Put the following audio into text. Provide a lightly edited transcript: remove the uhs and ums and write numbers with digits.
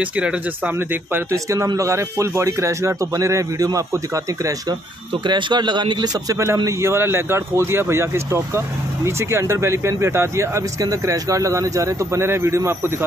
इसकी राइडर जैसे सामने देख पा रहे हैं, तो इसके अंदर हम लगा रहे हैं full body crash guard. तो बने रहे वीडियो में, आपको दिखाते हैं क्रैश गार्ड। तो क्रैश गार्ड लगाने के लिए सबसे पहले हमने ये वाला लेग गार्ड खोल दिया भैया के स्टॉक का, नीचे के अंडर बेली पेन भी हटा दिया। अब इसके अंदर क्रैश गार्ड लगाने जा रहे हैं, तो बने रहे वीडियो में, आपको दिखा।